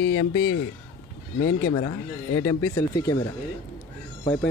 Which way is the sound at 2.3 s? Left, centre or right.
Left.